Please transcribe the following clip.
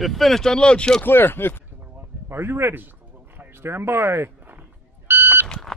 If finished, unload, show clear. Are you ready? Stand by.